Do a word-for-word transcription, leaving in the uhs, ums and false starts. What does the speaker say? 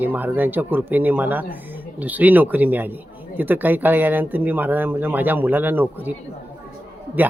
महाराजांच्या कृपेने मला दुसरी नोकरी मिळाली. तिथं काही काळ गेल्यानंतर मी महाराजांना म्हटलं, माझ्या मुलाला नोकरी द्या.